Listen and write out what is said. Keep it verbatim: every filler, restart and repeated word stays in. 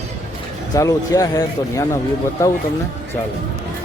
ચાલુ થયા છે, તો ત્યાંનો વ્યૂ બતાવું તમને. ચાલો.